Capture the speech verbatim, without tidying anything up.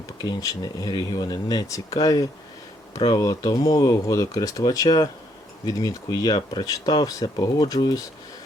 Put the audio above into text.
Поки інші регіони не цікаві. Правила та умови, угода користувача. Відмітку я прочитав, все погоджуюсь.